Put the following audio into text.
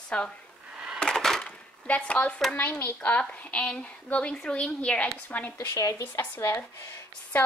So that's all for my makeup. And going through in here, I just wanted to share this as well. So